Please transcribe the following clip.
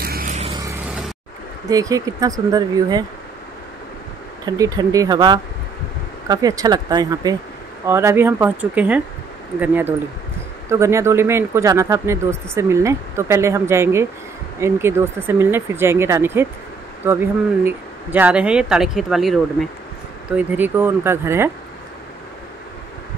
देखिए कितना सुंदर व्यू है, ठंडी ठंडी हवा, काफ़ी अच्छा लगता है यहाँ पे। और अभी हम पहुँच चुके हैं गनियाद्योली। तो गनियाद्योली में इनको जाना था अपने दोस्त से मिलने, तो पहले हम जाएंगे इनके दोस्त से मिलने, फिर जाएंगे रानीखेत। तो अभी हम जा रहे हैं ये ताड़ीखेत वाली रोड में, तो इधर ही को उनका घर है।